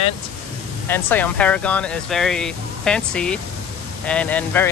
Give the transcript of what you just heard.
And Siam Paragon is very fancy and very